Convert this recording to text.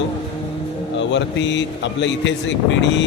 वरती आपल्या इथेच एक पिढी.